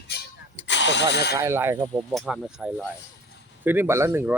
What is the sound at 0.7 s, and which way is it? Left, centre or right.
Engine starting, left.